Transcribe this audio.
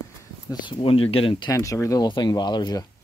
This is when you're getting tense, every little thing bothers you.